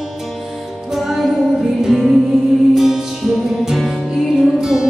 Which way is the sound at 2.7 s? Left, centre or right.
Centre.